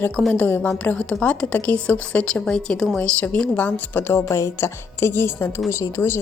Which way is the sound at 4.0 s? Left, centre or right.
Left.